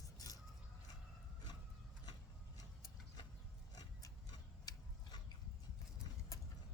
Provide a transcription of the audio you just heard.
(no speech)